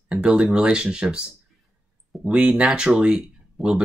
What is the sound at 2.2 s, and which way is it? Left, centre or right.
Speech, right.